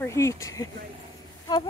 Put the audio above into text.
Heat. Right.